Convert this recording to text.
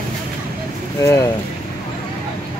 เออ